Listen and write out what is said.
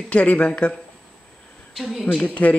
Teddy back up. We'll get Teddy.